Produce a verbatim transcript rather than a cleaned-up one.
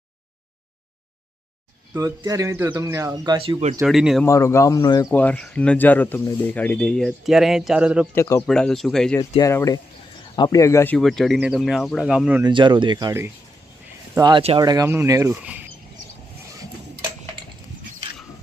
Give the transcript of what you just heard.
તો અત્યારે મિત્રો તમને આ અગાશી ઉપર ચડીને તમારો ગામનો એકવાર નજારો તમને દેખાડી દઈએ. અત્યારે અહીં ચારો તરફ તે કપડાં તો સુકાય છે. અત્યારે આપણે આપણી અગાશી ઉપર ચડીને તમને આપણા ગામનો નજારો દેખાડીએ. તો આ છે આપણા ગામનું નેરું.